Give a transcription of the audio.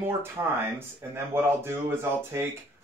More times, and then what I'll do is I'll take